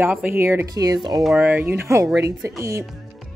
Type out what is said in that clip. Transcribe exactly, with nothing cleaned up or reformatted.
Off of here, the kids are, you know, ready to eat.